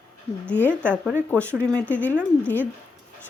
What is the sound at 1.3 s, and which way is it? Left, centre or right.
Speech, centre.